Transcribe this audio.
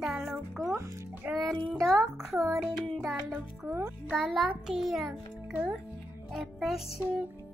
రెండో కొరింథీయులకు, గలతీయులకు, ఎఫెసీ.